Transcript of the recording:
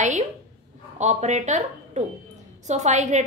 5 operator 2. So 5 greater